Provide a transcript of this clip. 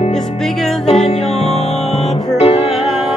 Is bigger than your pride.